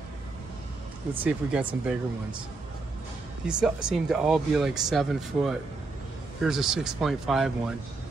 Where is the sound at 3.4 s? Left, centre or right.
Centre.